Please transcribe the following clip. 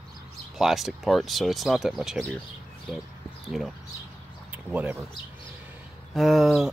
plastic parts, so it's not that much heavier, but you know, whatever.